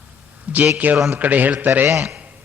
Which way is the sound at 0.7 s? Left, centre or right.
Right.